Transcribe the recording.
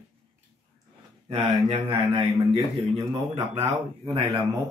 Nhân ngày này mình giới thiệu những món độc đáo. Cái này là món.